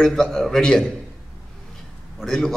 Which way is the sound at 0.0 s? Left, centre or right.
Centre.